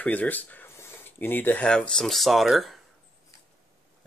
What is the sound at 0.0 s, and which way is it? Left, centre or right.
Speech, left.